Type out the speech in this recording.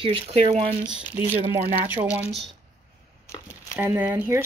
Here's clear ones. These are the more natural ones. And then here's